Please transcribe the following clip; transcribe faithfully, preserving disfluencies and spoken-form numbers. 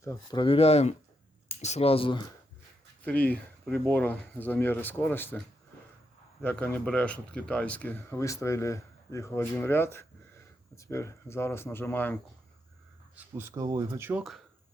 Так, проверяем сразу три прибора замеры скорости. Як они брешут, китайские. Выстроили их в один ряд. А теперь зараз нажимаем спусковой гачок.